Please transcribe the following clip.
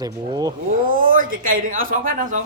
ได้บ่ โอ้ย ไกลๆ หนึ่ง เอา 2,000 เอา